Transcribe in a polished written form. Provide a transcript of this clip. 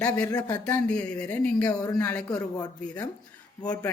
வர்ற 10ஆம் தேதி வரை நீங்கள் ஒரு நாளைக்கு ஒரு ஓட் வீதம் ஓட்.